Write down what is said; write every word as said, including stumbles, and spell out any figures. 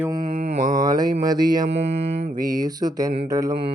மாலை மதியமும் வீசு தென்றலும்.